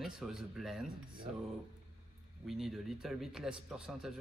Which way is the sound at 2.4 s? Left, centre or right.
Centre.